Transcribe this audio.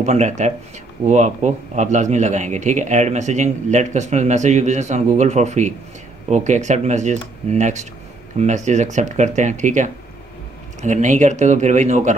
Open रहता है, वो आपको आप लाजमी लगाएंगे, ठीक है। Add messaging, let customer message your business on Google for free, okay, accept messages, next, हम मैसेजेस एक्सेप्ट करते हैं, ठीक है। अगर नहीं करते तो फिर भाई नो करना।